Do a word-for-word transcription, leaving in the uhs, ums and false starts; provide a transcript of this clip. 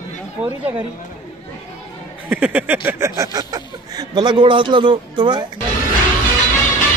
पोरीच्या घरी. भला गोड हसला तो तो.